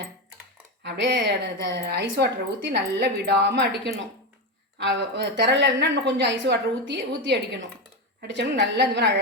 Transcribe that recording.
அப்படியே ஐஸ் வாட்டரை ஊற்றி நல்லா விடாமல் அடிக்கணும். திரளலைன்னா இன்னும் கொஞ்சம் ஐஸ் வாட்டர் ஊற்றி ஊற்றி அடிக்கணும். அடித்தோம்னா நல்லா இந்த மாதிரி.